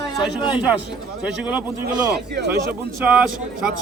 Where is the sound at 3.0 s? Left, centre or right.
Centre.